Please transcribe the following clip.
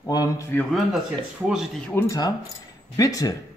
Und wir rühren das jetzt vorsichtig unter. Bitte.